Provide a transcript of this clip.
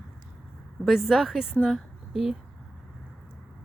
Беззахисна і.